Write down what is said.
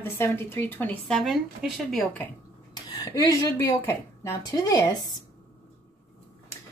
The 7327, it should be okay. It should be okay. Now to this,